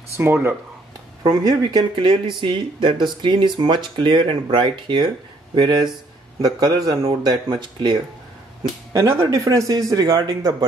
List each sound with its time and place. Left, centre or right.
0.2 s speech: right
1.2 s speech: right
6.4 s speech: right
8.9 s speech: right